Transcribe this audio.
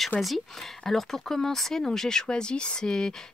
Choisi. Alors pour commencer, donc j'ai choisi ces